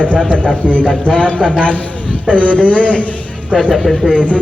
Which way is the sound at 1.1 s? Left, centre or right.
Left.